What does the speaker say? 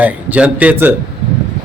जनतेचं.